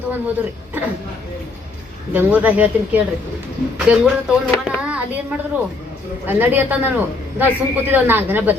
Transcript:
ತೊಗೊಂಡ್ ಹೋದ್ರಿ ಬೆಂಗ್ಳೂರ್ದಾಗ. ಹೇಳ್ತೀನಿ ಕೇಳ್ರಿ. ಬೆಂಗ್ಳೂರ್ದಾಗ ತೊಗೊಂಡ್ ಹೋಗೋಣ. ಅಲ್ಲಿ ಏನು ಮಾಡಿದ್ರು? ನಡಿಯತ್ತ ನಾನು ಸುಮ್ ಕೂತಿದ್ದೆ. 4 ದಿನ.